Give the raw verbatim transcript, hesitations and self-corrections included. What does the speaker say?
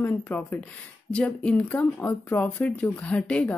And profit, जब income और profit जो घटेगा।